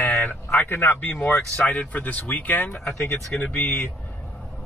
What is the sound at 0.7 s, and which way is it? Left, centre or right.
Speech, left.